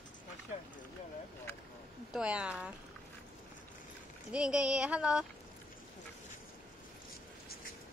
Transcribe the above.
那下雪要来玩。对啊。弟弟，你跟爷爷 hello。